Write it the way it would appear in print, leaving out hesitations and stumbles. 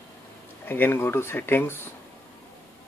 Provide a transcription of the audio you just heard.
Again go to settings.